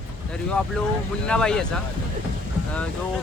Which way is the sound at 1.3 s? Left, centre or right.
Centre.